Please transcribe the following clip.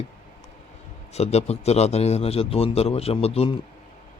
सध्या फक्त राधानगरी धरणाच्या दोन दरवाजामधून.